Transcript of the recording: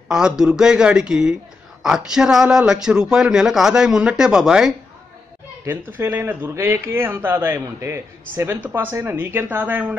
ఆ దుర్గయ్య గాడికి అక్షరాల 1,00,000 రూపాయలు నెలకు ఆదాయం ఉన్నట్టే బాబాయ్. 10th fail అయిన దుర్గయ్యకే అంత ఆదాయం ఉంటే 7th pass అయిన నీకెంత ఆదాయం?